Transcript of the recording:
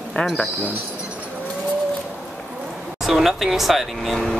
And back again. So nothing exciting in